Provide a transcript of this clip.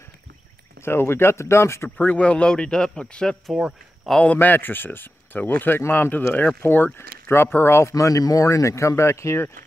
So we've got the dumpster pretty well loaded up except for all the mattresses. So we'll take Mom to the airport, drop her off Monday morning, and come back here.